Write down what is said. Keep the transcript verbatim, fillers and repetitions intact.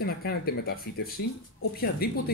Να κάνετε μεταφύτευση οποιαδήποτε.